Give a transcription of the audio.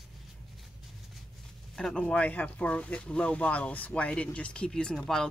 I don't know why I have 4 low bottles, why I didn't just keep using a bottle.